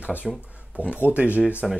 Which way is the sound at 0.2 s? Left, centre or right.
Centre.